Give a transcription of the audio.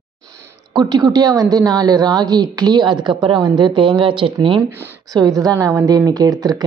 குட்டி குட்டியாக வந்து 4 ராகி இட்லி, அதுக்கப்புறம் வந்து தேங்காய் சட்னி. ஸோ இதுதான் நான் வந்து இன்றைக்கி எடுத்திருக்கேன்.